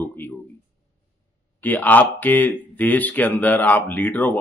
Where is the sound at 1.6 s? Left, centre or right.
Left.